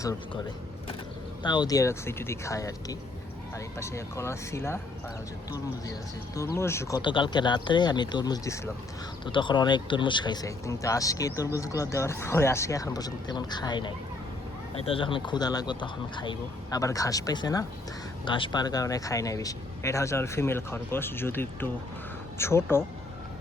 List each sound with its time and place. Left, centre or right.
1.4 s speech: centre